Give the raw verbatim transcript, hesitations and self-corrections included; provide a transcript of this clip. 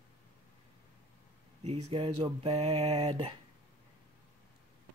These guys are bad.